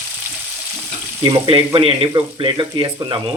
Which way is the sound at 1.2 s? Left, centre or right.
Right.